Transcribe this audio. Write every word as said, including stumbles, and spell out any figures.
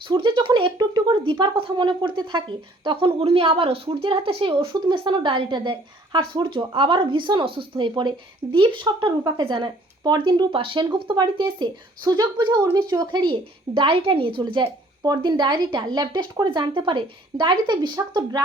সূর্যের যখন একটু একটু করে দীপার কথা মনে পড়তে থাকে, তখন উর্মি আবারও সূর্যের হাতে সেই ওষুধ মেশানো ডায়েরিটা দেয়, আর সূর্য আবারও ভীষণ অসুস্থ হয়ে পড়ে। দীপ সবটা রূপাকে জানায়। পরদিন রূপা সেনগুপ্ত বাড়িতে এসে সুযোগ বুঝে উর্মির চোখ এড়িয়ে ডায়েরিটা নিয়ে চলে যায়। পরদিন ডায়েরিটা ল্যাব টেস্ট করে জানতে পারে ডায়েরিতে বিষাক্ত ড্রাগ।